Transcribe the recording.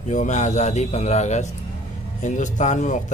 यौम आज़ादी 15 अगस्त हिंदुस्तान में।